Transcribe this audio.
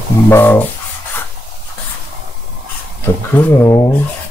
About the girl.